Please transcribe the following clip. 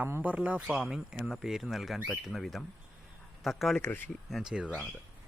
Umbrella farming എന്ന പേര് നൽകാൻ പറ്റുന്ന വിധം തക്കാളി കൃഷി ഞാൻ ചെയ്തതാണിത്.